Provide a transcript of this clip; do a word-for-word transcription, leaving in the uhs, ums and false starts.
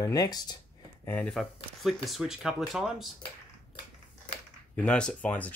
Next, and if I flick the switch a couple of times, you'll notice it finds the